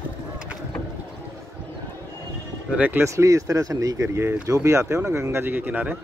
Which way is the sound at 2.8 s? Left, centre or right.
Right.